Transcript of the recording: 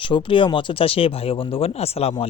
সুপ্রিয় মৎস্য চাষী ভাই ও বন্ধুগণ, আসসালামু।